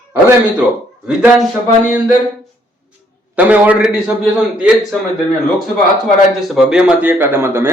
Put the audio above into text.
હવે મિત્રો, વિધાનસભાની અંદર તમે ઓલરેડી સભ્ય છો ને તે જ સમય દરમિયાન લોકસભા અથવા રાજ્યસભા બેમાંથી એકાદામાં તમે.